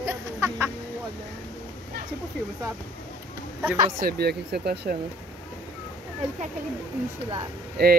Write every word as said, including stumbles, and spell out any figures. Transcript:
Do rio, olhando. Tipo filme, sabe? E você, Bia, o que que você tá achando? Ele quer aquele bicho lá. É.